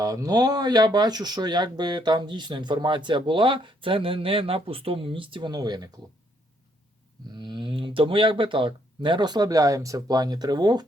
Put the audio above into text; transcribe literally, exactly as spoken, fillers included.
Но я бачу, що якби там дійсно інформація була, це не, не на пустому місці воно виникло. М, Тому якби так, не розслабляємося в плані тривог.